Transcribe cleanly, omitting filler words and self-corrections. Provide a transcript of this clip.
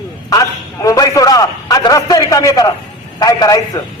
आज मुंबई सोडा, आज रस्ते रिकामे करा. काय करायचं?